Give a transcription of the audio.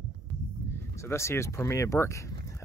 So this here is Premier Brick.